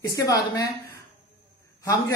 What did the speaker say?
इसके बाद में हम जो